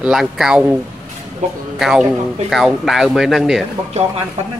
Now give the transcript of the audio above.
ឡើងកោងកោងកោងដើមឯហ្នឹងនេះ បងចងបានប៉ុណ្ណឹង។